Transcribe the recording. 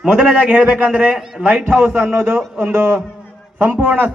ಮೊದಲನೇದಾಗಿ ಹೇಳಬೇಕಂದ್ರೆ, light house ಅನ್ನೋದು ಒಂದು ಸಂಪೂರ್ಣ.